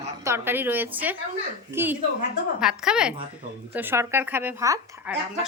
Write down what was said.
তরকারি রয়েছে। কি ভাত খাবে? তো সরকার খাবে ভাত, আর আমরা।